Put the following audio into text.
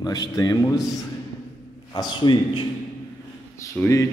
Nós temos a suíte.